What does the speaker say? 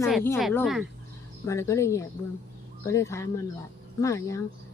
นั่งเฮียงลง มาแล้วก็เลยแงกเบิ่งก็เลยถามมันว่ามาหยัง